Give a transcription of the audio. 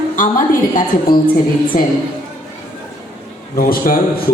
আমাদের কাছে পৌঁছে দিচ্ছেন। নমস্কার।